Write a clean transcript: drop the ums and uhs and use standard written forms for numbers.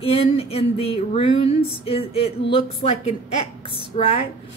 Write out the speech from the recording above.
N in the runes, it looks like an X, right?